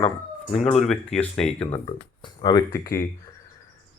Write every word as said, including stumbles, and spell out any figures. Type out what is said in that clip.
നിങ്ങളൊരു വ്യക്തിയെ സ്നേഹിക്കുന്നുണ്ട്. ആ വ്യക്തിക്ക്.